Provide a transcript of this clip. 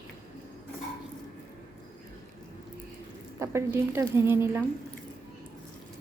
তারপরে ডিমটা ভেঙে নিলাম।